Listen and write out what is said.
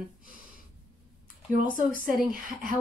You're also setting